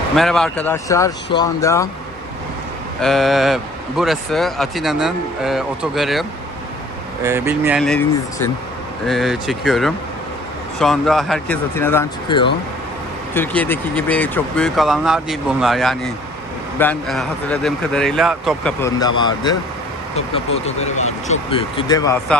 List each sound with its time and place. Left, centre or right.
0.2 s speech: centre
3.0 s speech: centre
7.3 s speech: centre